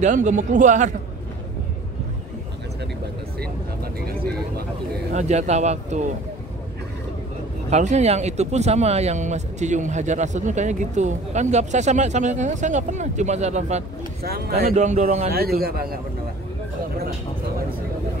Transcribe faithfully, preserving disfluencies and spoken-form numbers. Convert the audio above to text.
Dalam gak mau keluar. Makanya sekarang dibatasin sama dikasih waktu ya. Nah, jatah waktu. Harusnya yang itu pun sama, yang Mas cium Hajar Aswad itu kayaknya gitu. Kan nggak, saya sama sama saya nggak pernah cium Hajar Aswad. Sama. Karena dorong-dorongan gitu. saya Juga Pak nggak pernah, Pak. Nggak pernah.